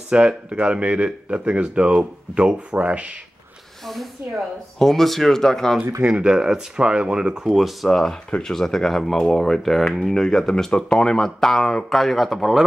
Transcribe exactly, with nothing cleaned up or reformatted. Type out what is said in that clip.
Set, the guy that made it. That thing is dope. Dope fresh. Homeless Heroes. Homeless Heroes dot com. He painted that. That's probably one of the coolest uh, pictures I think I have on my wall right there. And you know, you got the Mister Tony Montana. You got the